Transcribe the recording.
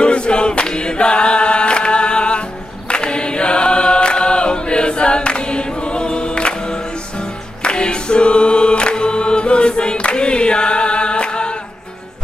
Nos convida, venham meus amigos, Cristo nos envia.